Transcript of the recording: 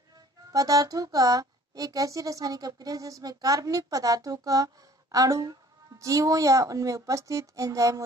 पदार्थों का एक ऐसी रासायनिक अपक्रिया जिसमें कार्बनिक पदार्थों का अणु जीवों या उनमें उपस्थित एंजाइमों।